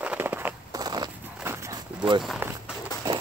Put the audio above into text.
Good boy.